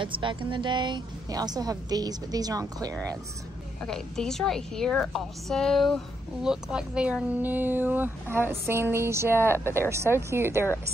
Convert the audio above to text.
Back in the day. They also have these, but these are on clearance. Okay, these right here also look like they are new. I haven't seen these yet, but they're so cute. They're